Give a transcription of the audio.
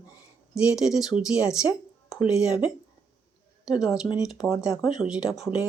যেহেতু এতে সুজি আছে, ফুলে যাবে। তো 10 মিনিট পর দেখো সুজিটা ফুলে।